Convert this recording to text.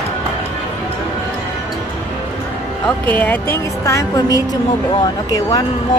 Okay, I think it's time for me to move on. Okay, one more.